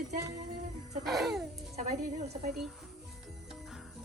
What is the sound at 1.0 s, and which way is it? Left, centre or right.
Speech, centre.